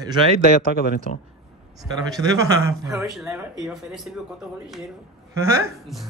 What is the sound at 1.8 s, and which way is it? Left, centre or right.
Speech, centre.